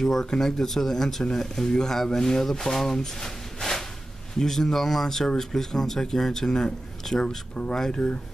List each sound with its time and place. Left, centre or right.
0.0 s speech: centre